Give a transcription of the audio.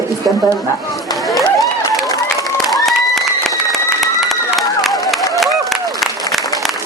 Jestem pewna.